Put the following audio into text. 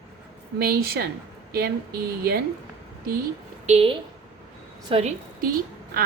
Mention, MENTA, sorry, T.